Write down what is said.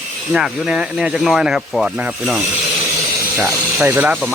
ยากอยู่แน่แน่จักหน้อยนะครับฟอร์ดนะครับพี่น้อง ก็ใช้เวลาประมาณ